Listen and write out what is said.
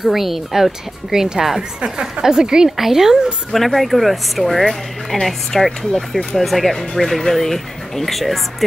Green. Oh, green tabs. I was like, green items? Whenever I go to a store and I start to look through clothes, I get really, really anxious.